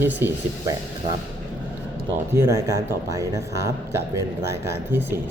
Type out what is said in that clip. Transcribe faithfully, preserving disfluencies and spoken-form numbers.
ที่ สี่สิบแปด ครับ ต่อที่รายการต่อไปนะครับ จะเป็นรายการที่